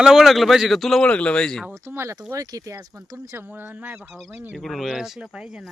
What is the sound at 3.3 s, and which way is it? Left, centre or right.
Speech, right.